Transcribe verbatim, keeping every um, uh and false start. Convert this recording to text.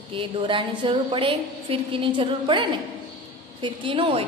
કે દોરાની જરૂર પડે, ફિરકીની જરૂર પડે ને? ફિરકી ન હોય.